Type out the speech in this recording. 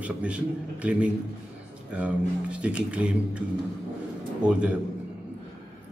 Submission, claiming, staking claim to all the